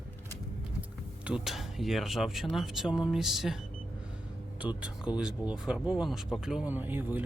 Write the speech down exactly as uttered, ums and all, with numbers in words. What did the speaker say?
Тут є ржавчина в цьому місці. Тут колись було фарбовано, шпакльовано і виліт.